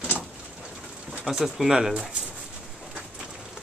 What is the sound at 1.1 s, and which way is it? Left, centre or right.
Speech, centre.